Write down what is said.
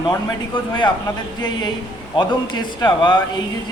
নন medicos হয়ে আপনাদের যে এই অদম চেষ্টা বা এই যে।